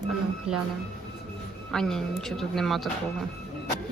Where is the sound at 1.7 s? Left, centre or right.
Centre.